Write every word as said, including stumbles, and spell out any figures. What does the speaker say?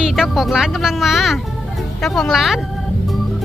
นี่เจ้าของร้านกำลังมา เจ้าของร้าน